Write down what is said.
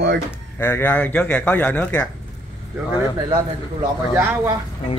Ra trước kìa, có giờ nước kìa. Đưa cái clip này lên thì tôi lộn mà giá quá.